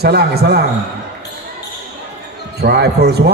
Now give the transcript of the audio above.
Isa lang, isa lang. Try for one.